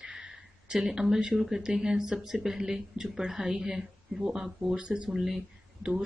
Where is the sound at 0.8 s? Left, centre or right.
Centre.